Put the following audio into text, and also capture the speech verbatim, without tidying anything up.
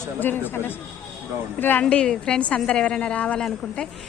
రండి ఫ్రెండ్స్ అందరు ఎవరైనా రావాలనుకుంటే.